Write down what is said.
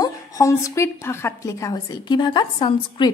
সংস্কৃত ভাষাত লিখা হৈছিল। কি ভাষাত? সংস্কৃত।